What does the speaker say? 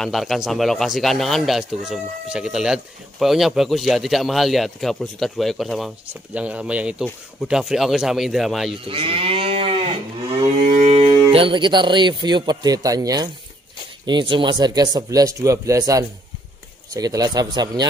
Antarkan sampai lokasi kandang Anda itu semua. Bisa kita lihat PO-nya bagus ya, tidak mahal ya, 30 juta dua ekor sama yang itu udah free ongkir sama Indramayu itu. Dan kita review pedetannya. Ini cuma harga 11-12an. Bisa kita lihat sapi-sapinya.